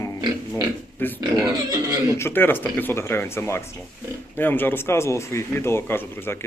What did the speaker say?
Ну, десь до, ну, 400-500 гривень це максимум. Ну, я вам вже розказував у своїх відео, кажу, друзяки.